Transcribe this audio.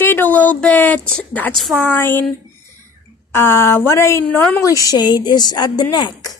Shade a little bit, that's fine. What I normally shade is at the neck.